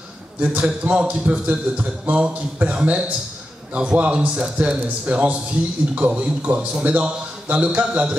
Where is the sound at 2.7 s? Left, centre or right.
Right.